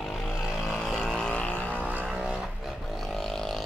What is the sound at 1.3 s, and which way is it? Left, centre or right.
Vehicle, left.